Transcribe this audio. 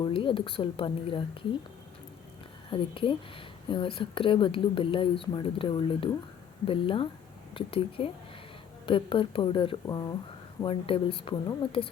ಅದಕ್ಕೆ ಸ್ವಲ್ಪ ನೀರು ಹಾಕಿ, ಅದಕ್ಕೆ ಸಕ್ಕರೆ ಬದಲು ಬೆಲ್ಲ ಯೂಸ್ ಮಾಡಿದ್ರೆ ಒಳ್ಳೆಯದು. ಬೆಲ್ಲ ಜೊತೆಗೆ pepper powder 1 table spoon ಮತ್ತು.